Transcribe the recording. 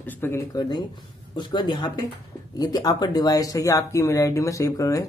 इस पर क्लिक कर देंगे। उसके बाद यहाँ पे यदि आपका डिवाइस है या आपकी ईमेल आईडी में सेव कर रहे हैं।